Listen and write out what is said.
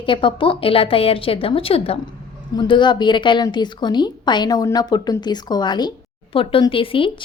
బీరకాయ పప్పు ఎలా తయారు చేద్దామో చూద్దాం. ముందుగా బీరకాయలను తీసుకొని పైన ఉన్న పొట్టును తీసుకోవాలి. పొట్టును తీసి